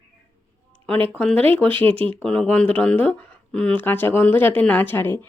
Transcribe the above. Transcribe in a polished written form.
অনেকক্ষণ ধরেই কষিয়েছি, কোনো গন্ধ টন্ধ, কাঁচা গন্ধ যাতে না ছাড়ে।